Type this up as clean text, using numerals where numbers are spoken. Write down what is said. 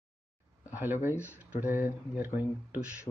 Hello guys, today we are going to show